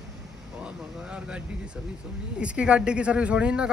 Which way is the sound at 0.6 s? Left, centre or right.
Centre.